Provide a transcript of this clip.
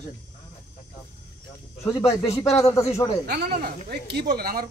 সজীব ভাই বেশি প্যারা ধরতাছি শটে। না না না না, কি বলেন আমার।